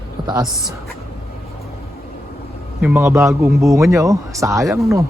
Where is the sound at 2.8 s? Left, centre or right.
Centre.